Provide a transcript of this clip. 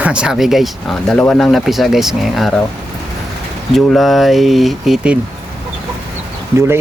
Sabi guys, oh, dalawa nang napisa guys ngayong araw. July 18. July.